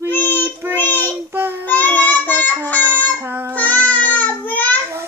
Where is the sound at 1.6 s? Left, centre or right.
Left.